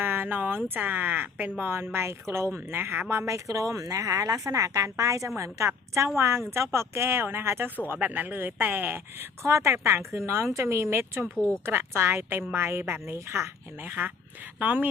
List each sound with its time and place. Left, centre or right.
0.0 s speech: right
3.2 s a woman's voice: right
7.9 s speech: right
9.4 s speech: right
11.3 s a woman's voice: left
11.6 s speech: right
13.8 s speech: right